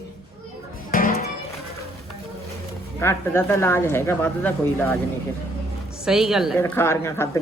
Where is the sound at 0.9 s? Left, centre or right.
Left.